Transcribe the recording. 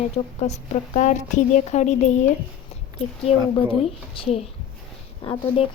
ચોક્કસ પ્રકારથી દેખાડી દઈએ કે કેવું બધું છે. આ તો દેખાય.